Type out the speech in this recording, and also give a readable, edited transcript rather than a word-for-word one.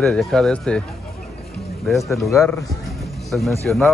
De acá de este lugar, les mencionaba.